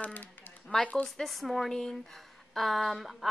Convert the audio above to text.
Michael's this morning.